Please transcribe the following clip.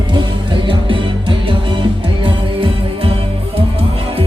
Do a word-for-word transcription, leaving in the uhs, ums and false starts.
ขยับขยับขยับขยับขยับ